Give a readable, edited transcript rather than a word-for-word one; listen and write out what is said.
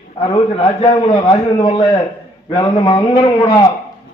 ఆ రోజు రాజ్యాంగంలో రాసినందువల్లే వీళ్ళందరూ మనందరం కూడా.